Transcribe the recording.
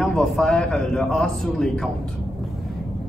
On va faire le A sur les comptes.